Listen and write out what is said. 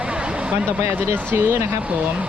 วันต่อไปอาจจะได้ซื้อนะครับผม